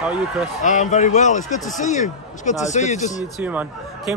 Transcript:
How are you, Chris? I'm very well. It's good to see you. It's good to see you. Good to see you too, man. Came